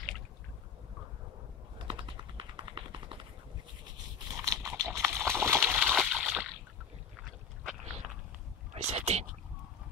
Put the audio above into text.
Where's that?